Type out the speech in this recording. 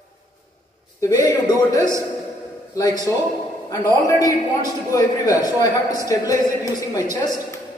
The way you do it is like so, and already it wants to go everywhere, so I have to stabilize it using my chest.